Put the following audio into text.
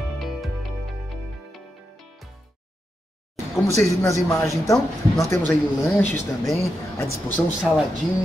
Como vocês viram nas imagens, então, nós temos aí lanches também à disposição, saladinha.